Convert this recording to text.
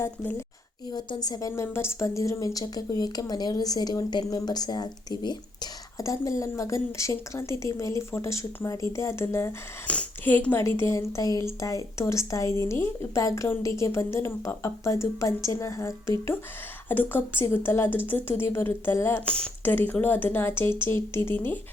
ಆದಮೇಲೆ ಇವತ್ತೊಂದು 7 ಮೆಂಬರ್ಸ್ ಬಂದಿದ್ದರು ಮೆಣಸಿನ್ಕಾಯಿ ಕುಯ್ಯೋಕ್ಕೆ. ಮನೆಯವರು ಸೇರಿ ಒಂದು 10 ಮೆಂಬರ್ಸೇ ಆಗ್ತೀವಿ. ಅದಾದಮೇಲೆ ನನ್ನ ಮಗನ ಸಂಕ್ರಾಂತಿ ಥೀಮಲ್ಲಿ ಫೋಟೋ ಶೂಟ್ ಮಾಡಿದ್ದೆ. ಅದನ್ನು ಹೇಗೆ ಮಾಡಿದ್ದೆ ಅಂತ ಹೇಳ್ತಾ ತೋರಿಸ್ತಾ ಇದ್ದೀನಿ. ಬ್ಯಾಕ್ಗ್ರೌಂಡಿಗೆ ಬಂದು ನಮ್ಮ ಅಪ್ಪದು ಪಂಚೆನ ಹಾಕಿಬಿಟ್ಟು ಅದು ಕಪ್ ಸಿಗುತ್ತಲ್ಲ, ಅದ್ರದ್ದು ತುದಿ ಬರುತ್ತಲ್ಲ ಗರಿಗಳು, ಅದನ್ನು ಆಚೆ ಈಚೆ ಇಟ್ಟಿದ್ದೀನಿ.